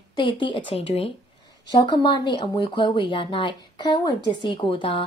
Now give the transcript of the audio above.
သေသည့်အချိန်တွင် ယောက္ခမနှင့်အမွေခွဲဝေရာ၌ ခန်းဝင်ပစ္စည်းကိုသာ